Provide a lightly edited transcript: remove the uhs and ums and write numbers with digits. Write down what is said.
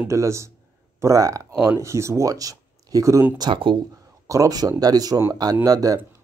Middlesbrough on his watch. He couldn't tackle corruption. That is from another.